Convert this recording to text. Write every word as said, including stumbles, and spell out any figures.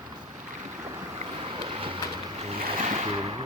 (no speech)